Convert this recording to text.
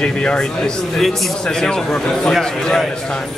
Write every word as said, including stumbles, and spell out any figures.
J V R, this, the team says he has a broken foot, so he's yeah, right. this time.